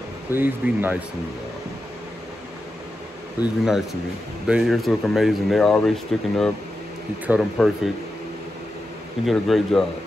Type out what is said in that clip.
Please be nice to me, y'all. Please be nice to me. Their ears look amazing. They're already sticking up. He cut them perfect. He did a great job.